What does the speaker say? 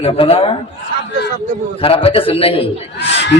আপনারা খারাপ পাইতেছেন নাকি?